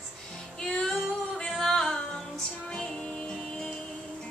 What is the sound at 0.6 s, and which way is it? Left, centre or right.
Music, centre.